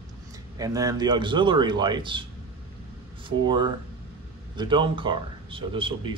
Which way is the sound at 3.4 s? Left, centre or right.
Centre.